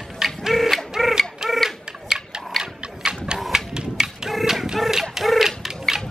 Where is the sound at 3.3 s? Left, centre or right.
Centre.